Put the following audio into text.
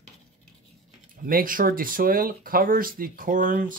Make sure the soil covers the corms.